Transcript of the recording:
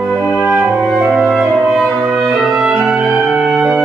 (no speech)